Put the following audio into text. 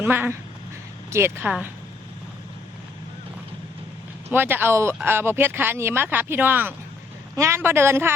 มา เกตค่ะ ว่าจะเอาบกเพชรขาหนีมาค่ะ พี่น้อง งานบ่เดินค่ะ